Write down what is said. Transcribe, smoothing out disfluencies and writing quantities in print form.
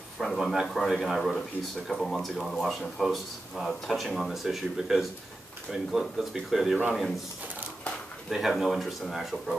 A friend of mine, Matt Kroenig, and I wrote a piece a couple months ago in the Washington Post touching on this issue because, I mean, let's be clear, the Iranians, they have no interest in an actual program.